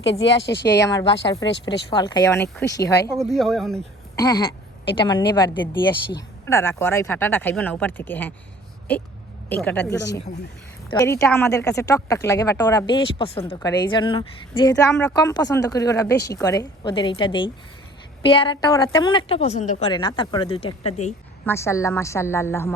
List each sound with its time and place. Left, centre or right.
0.4 s speech: left
0.9 s a woman's voice: centre
3.2 s a woman's voice: centre
4.1 s a woman's voice: centre
9.5 s a woman's voice: centre; by 21.1 s left
21.4 s a woman's voice: centre